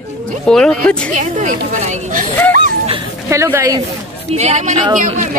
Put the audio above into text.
बोलो कुछ। Hello guys.